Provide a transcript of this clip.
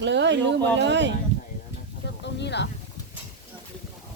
เลยลืมหมดเลย ตรงนี้เหรอ?